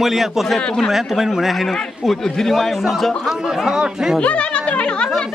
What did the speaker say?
मैले यहाँ कसैलाई तँ पनि भने, तँ पनि भने छैन। ऊ दिदी उहाँ हुनुहुन्छ।